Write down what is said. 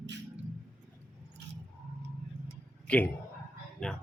เก่ง นะ